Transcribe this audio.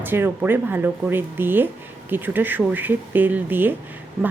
মাছের ওপরে ভালো করে দিয়ে কিছুটা সর্ষের তেল দিয়ে।